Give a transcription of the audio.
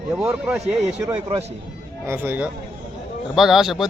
हे bore cross आहे, हे शिरोई क्रॉस आहे. असं आहे का? तर बघा अशा.